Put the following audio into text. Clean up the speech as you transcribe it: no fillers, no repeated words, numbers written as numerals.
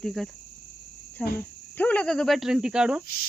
ठीक आहे, छान आहे. ठेवलं का ग बॅटरी ती काढून?